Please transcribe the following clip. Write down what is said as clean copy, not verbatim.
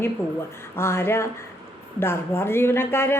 പോവുക. ആരാ? ദർബാർ ജീവനക്കാരാ.